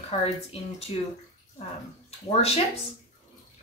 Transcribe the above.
Cards into warships.